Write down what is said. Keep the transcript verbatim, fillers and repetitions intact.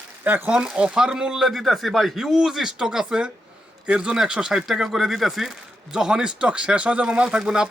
এখন অফার মূল্যে দিতেছি ভাই, হিউজ স্টক আছে, এর জন্য একশো ষাট টাকা করে দিতেছি। যখন স্টক শেষ হয়ে যাবে, মাল থাকবে না।